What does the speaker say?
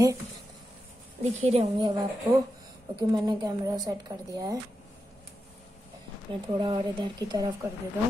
दिख ही रहे होंगे अब आपको, क्योंकि मैंने कैमरा सेट कर दिया है। मैं थोड़ा और इधर की तरफ कर देता हूँ।